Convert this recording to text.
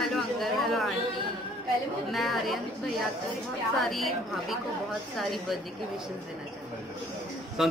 Hello uncle, hello aunty, मैं आर्यन भैया को बहुत सारी, भाभी को बहुत सारी बर्थडे की विशेष देना चाहती हूँ।